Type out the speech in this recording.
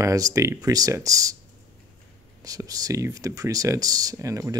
As the presets. So save the presets, and we'll